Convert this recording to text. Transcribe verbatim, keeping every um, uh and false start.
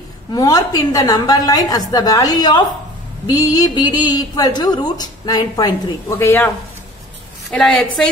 Marked in the number line as the value of B E B D equal to root nine point three. ஓகேயா? எல்லாம் exercise.